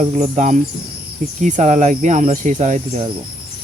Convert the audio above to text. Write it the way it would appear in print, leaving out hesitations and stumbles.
গাছগুলোর দাম কী চারা লাগবে আমরা সেই চারাই দিতে পারবো।